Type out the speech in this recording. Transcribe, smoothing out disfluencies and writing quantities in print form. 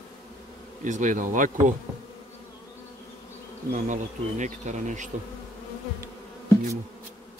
Izgleda ovako. Ima malo tu i nektara nešto u njemu.